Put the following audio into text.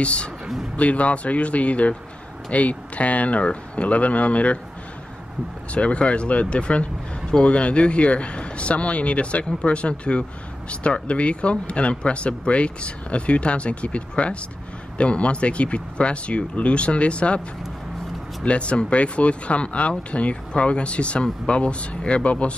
These bleed valves are usually either 8, 10, or 11 millimeter. So every car is a little different. So what we're gonna do here, you need a second person to start the vehicle and then press the brakes a few times and keep it pressed. Then once they keep it pressed, you loosen this up, let some brake fluid come out, and you're probably gonna see some bubbles, air bubbles.